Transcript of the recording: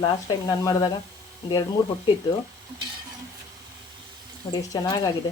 Last time ನಾನು ಮಾಡಿದಾಗ ಒಂದು 2-3 ಹೊಟ್ಟಿತ್ತು. ನೋಡಿ ಎಷ್ಟು ಚೆನ್ನಾಗಾಗಿದೆ.